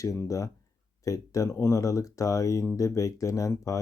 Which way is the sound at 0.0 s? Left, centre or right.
Left.